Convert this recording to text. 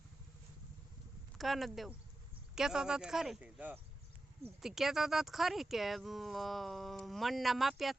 કા નથી દેવું? કેતો તો ખરી, કેતો તો ખરી કે મનના માપ્યા.